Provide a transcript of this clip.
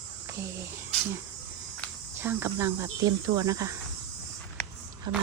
โอเค เนี่ย ช่างกำลังแบบเตรียมตัวนะคะกำลัง